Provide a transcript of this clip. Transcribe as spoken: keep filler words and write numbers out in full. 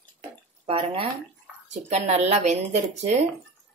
பாருங்க, சிக்கன் நல்லா வெந்துருச்சு.